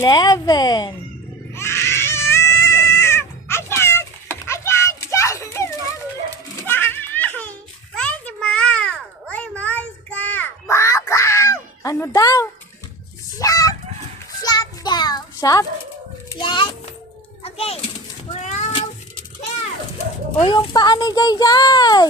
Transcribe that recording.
11. I can't just. Where's Mom? Where's Mom go? Mom go! Ano daw? Shop! Shop down. Shop? Yes. Okay. We're all here. O yung paa ni Jay Jay!